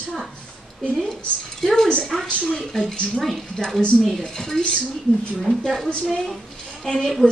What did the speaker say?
Tough. It is. There was actually a drink that was made, a pre-sweetened drink that was made, and it was